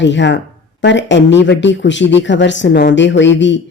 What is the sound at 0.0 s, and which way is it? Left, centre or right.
Speech, left.